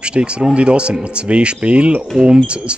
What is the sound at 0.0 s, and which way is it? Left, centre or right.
Speech, right.